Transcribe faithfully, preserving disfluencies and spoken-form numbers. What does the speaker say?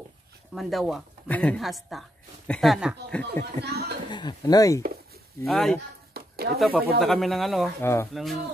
Mandawa, Manginhasta. Tana. Anoy. Ay, ito papunta kami ng ano, Oh. ng.